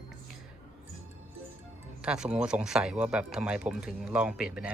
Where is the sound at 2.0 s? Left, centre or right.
Centre.